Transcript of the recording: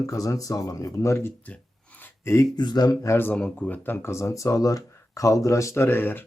Kazanç sağlamıyor. Bunlar gitti. Eğik düzlem her zaman kuvvetten kazanç sağlar. Kaldıraçlar eğer